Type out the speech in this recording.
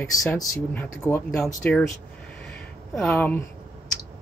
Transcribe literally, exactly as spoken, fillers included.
Makes sense. You wouldn't have to go up and downstairs. Um,